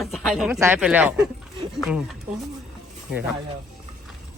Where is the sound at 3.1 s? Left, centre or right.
Centre.